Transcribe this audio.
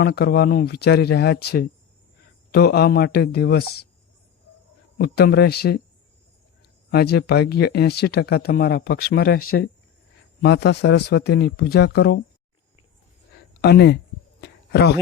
કરવાનું વિચારી રહ્યા છે તો આ માટે દિવસ ઉત્તમ રહેશે. આજે ભાગ્ય 80% તમારા પક્ષમાં રહેશે. માતા સરસ્વતીની પૂજા કરો અને રાહુ.